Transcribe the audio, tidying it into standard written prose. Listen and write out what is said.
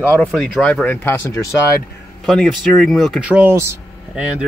Auto for the driver and passenger side. Plenty of steering wheel controls, and